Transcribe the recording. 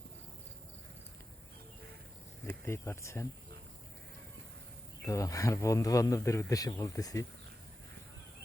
দেখতেই পাচ্ছেন। তো আমার বন্ধু বান্ধবদের উদ্দেশ্যে বলতেছি।